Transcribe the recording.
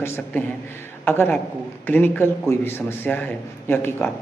कर सकते हैं। अगर आपको क्लिनिकल कोई भी समस्या है या कि आप।